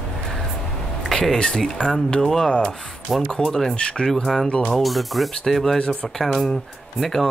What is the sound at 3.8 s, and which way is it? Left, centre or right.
Speech, left.